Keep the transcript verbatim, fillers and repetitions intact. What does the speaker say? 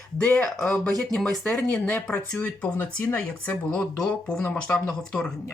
де е, багетні майстерні не працюють повноцінно, як це було до повномасштабного вторгнення.